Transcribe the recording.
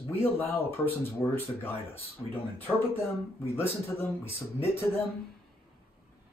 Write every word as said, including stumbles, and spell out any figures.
We allow a person's words to guide us. We don't interpret them, we listen to them, we submit to them.